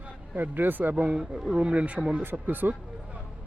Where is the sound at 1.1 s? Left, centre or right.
Centre.